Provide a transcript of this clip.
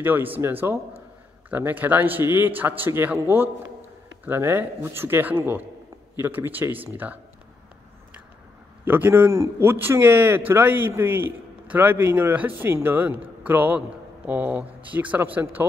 되어 있으면서 그 다음에 계단실이 좌측에 한 곳, 그 다음에 우측에 한 곳 이렇게 위치해 있습니다. 여기는 5층에 드라이브인을 할 수 있는 그런 지식산업센터.